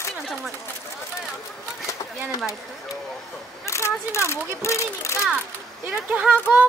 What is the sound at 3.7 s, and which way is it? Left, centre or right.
A child's voice, left.